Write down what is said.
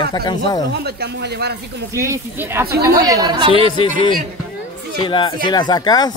Está cansada. Nosotros, hombre, te vamos a llevar así como que... Sí, sí, sí. Así voy a llevar. Sí, sí, sí. Si la sacás.